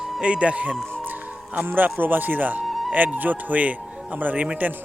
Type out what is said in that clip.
এই দেখেন, আমরা প্রবাসীরা একজোট হয়ে আমরা রেমিটেন্স।